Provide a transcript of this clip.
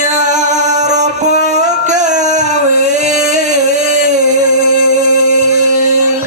Arep gawe.